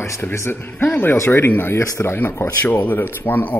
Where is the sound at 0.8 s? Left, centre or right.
Left.